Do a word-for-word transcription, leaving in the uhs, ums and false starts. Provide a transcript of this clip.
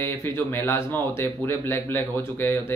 फिर जो मेलाज्मा होते हैं पूरे ब्लैक ब्लैक हो चुके होते हैं।